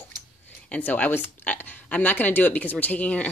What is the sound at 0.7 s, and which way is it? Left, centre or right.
Speech, left.